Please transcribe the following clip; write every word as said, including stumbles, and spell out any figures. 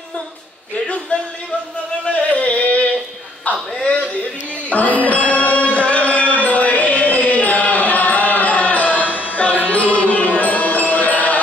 എഴുന്നള്ളി വന്നവളെ അമ്മേ ദേവി.